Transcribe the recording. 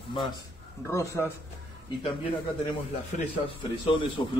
Más rosas. Y también acá tenemos las fresas, fresones o